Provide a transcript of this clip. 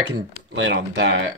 I can land on that.